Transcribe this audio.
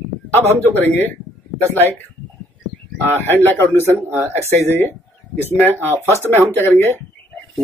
अब हम जो करेंगे just like hand leg coordination exercise है ये। इसमें फर्स्ट में हम क्या करेंगे,